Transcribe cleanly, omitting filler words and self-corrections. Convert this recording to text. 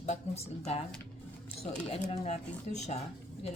Vacuum seal bag. So, i-ano lang natin to siya.